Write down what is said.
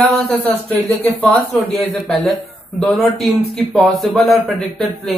Versus Australia के first ODI से पहले दोनों टीम्स की पॉसिबल और प्रेडिक्टेड प्लेइंग।